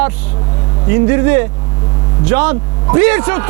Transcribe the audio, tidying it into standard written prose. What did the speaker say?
İndirdi. Can bir şut.